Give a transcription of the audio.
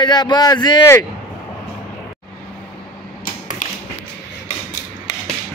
Da base!